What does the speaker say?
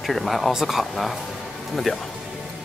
这怎么还奥斯卡呢？这么屌！